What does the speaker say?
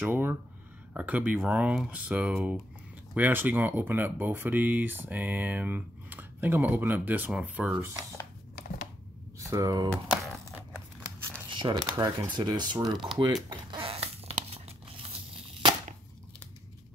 Sure. I could be wrong. So we actually gonna open up both of these, and I think I'm gonna open up this one first. So let's try to crack into this real quick.